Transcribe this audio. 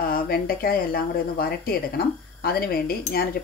വെണ്ടയ്ക്കായ എല്ലാം കൂടി ഒന്ന് വരട്ടിയെടുക്കണം. അതിനുവേണ്ടി ഞാനൊരു